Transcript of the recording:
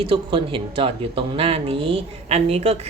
ที่ทุกคนเห็นจอดอยู่ตรงหน้านี้ อันนี้ก็